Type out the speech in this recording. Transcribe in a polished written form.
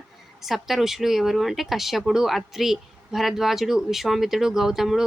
సప్త ఋషులు ఎవరు అంటే కశ్యపుడు, అత్రి, భరద్వాజుడు, విశ్వామిత్రుడు, గౌతముడు.